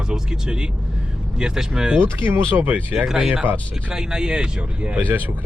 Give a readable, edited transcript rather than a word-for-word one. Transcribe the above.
Mazurski, czyli jesteśmy... Łódki muszą być, jakby nie patrzeć. I kraina jezior. Powiedziałeś.